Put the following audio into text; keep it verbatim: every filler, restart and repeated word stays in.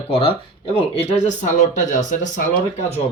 করা। এবং এটা যে সালোয়ারটা যে আছে, এটা সালোয়ারের কাজ হবে।